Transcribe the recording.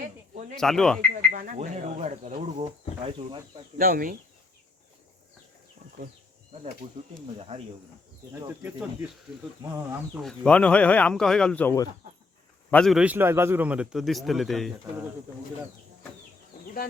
चालू हा. उघडताला उडगो. जाऊ मी. शूटिंग मध्ये हार येऊ. मग आमचो उपयोग. भावनो, हय हय, आमका हय घालूचो वर बाजूक रोइसलो, बाजूक मरे तो दिसतले ते.